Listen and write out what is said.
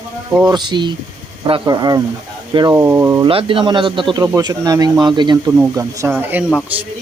Or si rocker arm. Pero lahat din naman natutroubleshoot namin mga ganyan tunugan sa NMAX.